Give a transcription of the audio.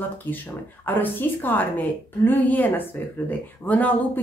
Слабкішими. А російська армія плює на своїх людей. Вона лупить.